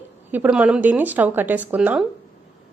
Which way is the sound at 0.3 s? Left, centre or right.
Centre.